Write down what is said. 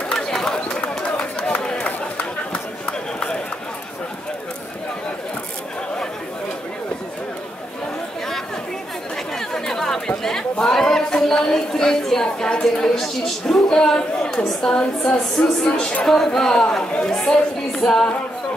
Barbara Furlani tretja, Katja Kleščič druga, Konstanca Susič prva. Vse tri za.